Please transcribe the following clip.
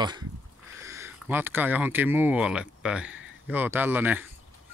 Matkaa johonkin muualle päin. Joo, tällainen.